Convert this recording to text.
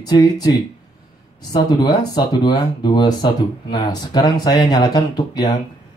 C C 1 2 1 2 2 1. Nah, sekarang saya nyalakan untuk yang